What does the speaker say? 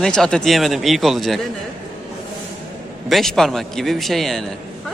Hiç at eti yemedim. İlk olacak. Dene. Beş parmak gibi bir şey yani.